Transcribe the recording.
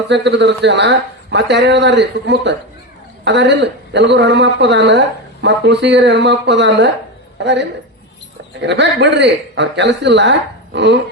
ಬನಶಂಕರಿ ದರ್ಶನ. ಮತ್ತೆ ಯಾರ್ಯಾರು ಅದಾರ್ರಿ ಸುತ್ತಮುತ್ತ? ಅದಾರಿಲ್ಲ? ಯಲಗೂರು ಹನುಮಪ್ಪ ಅದಾನ, ಮತ್ ತುಳಸಿಗೆರೆ ಹನುಮಪ್ಪ ಅದಾನ, ಅದಾರಿಲ್ಲ? ಇರ್ಬೇಕು ಬಿಡ್ರಿ, ಅವ್ರ ಕೆಲಸ ಇಲ್ಲ.